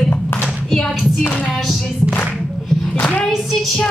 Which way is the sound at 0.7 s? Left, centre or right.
Centre.